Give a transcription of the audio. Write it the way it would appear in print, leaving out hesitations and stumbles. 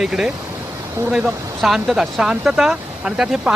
इकडे पूर्ण एकदम शांतता शांतता आणि त्यात हे पाणी.